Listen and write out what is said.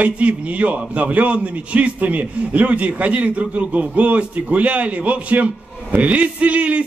Войти в нее обновленными, чистыми. Люди ходили друг к другу в гости, гуляли, в общем, веселились.